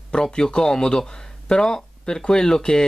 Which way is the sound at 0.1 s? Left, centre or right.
Centre.